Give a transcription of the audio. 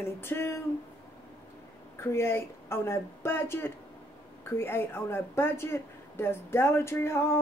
22. Create on a budget. Create on a budget. Does Dollar Tree haul.